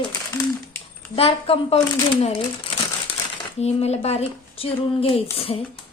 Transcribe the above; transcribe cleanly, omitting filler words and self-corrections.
Dark compound घेणार आहे. हे मला बारीक चिरून घ्यायचं आहे.